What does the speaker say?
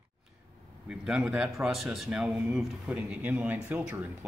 We've done with that process. Now we'll move to putting the inline filter in place.